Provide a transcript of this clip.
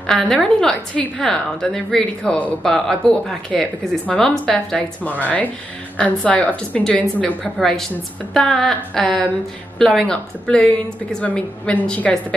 And they're only like £2 and they're really cool, but I bought a packet because it's my mum's birthday tomorrow, and so I've just been doing some little preparations for that, blowing up the balloons, because when she goes to bed